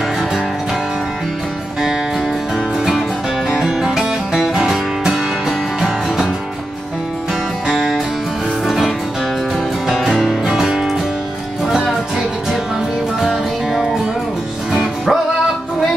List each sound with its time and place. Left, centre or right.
2.5 s music: centre
5.8 s music: centre
8.6 s music: centre
9.9 s music: centre
10.5 s music: centre
13.2 s music: centre